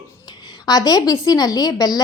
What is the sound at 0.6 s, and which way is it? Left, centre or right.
A woman's voice, left.